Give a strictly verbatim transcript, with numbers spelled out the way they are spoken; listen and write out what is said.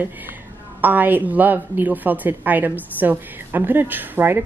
I love needle felted items, so I'm gonna try to